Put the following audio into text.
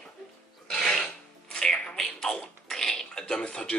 Fermi tutti! Già messaggio.